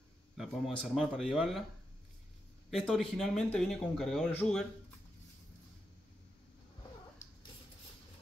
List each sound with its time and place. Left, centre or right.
0.4 s speech: centre
2.7 s speech: centre